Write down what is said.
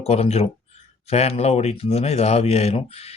குறைஞ்சிரும். ஃபேன்லாம் ஓடிட்டு இருந்ததுன்னா இது ஆவியாயிரும்.